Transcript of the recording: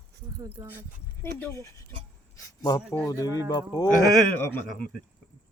બાપુ દેવી બાપુ. Ram Ram.